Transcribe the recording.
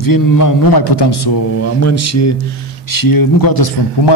Vin, nu mai puteam să o amân și încă o dată spun, cu mare